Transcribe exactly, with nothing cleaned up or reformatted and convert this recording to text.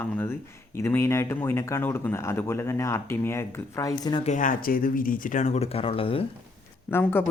വാങ്ങുന്നത്. ഇത് മെയിനായിട്ട് മൊയിനക്കാണ് കൊടുക്കുന്നത്. അതുപോലെ തന്നെ ആർട്ടിമിയ എഗ്ഗ് ഫ്രൈസിനൊക്കെ ഹാച്ച് ചെയ്ത് വിരിയിച്ചിട്ടാണ് കൊടുക്കാറുള്ളത്. നമുക്കപ്പോൾ.